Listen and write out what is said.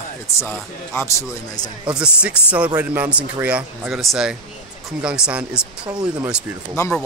It's absolutely amazing. Of the 6 celebrated mountains in Korea, I gotta say, Kumgangsan is probably the most beautiful. Number